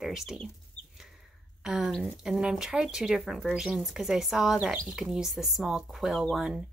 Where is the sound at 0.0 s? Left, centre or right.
Centre.